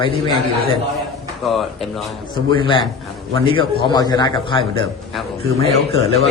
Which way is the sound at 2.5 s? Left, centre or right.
Centre.